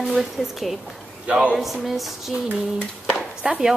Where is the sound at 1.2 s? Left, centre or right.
Right.